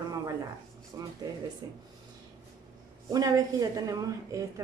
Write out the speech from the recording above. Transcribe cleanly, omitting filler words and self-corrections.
Ovalada, como ustedes deseen. Una vez que ya tenemos esta